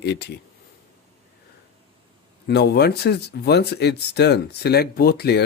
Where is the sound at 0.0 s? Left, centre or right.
Left.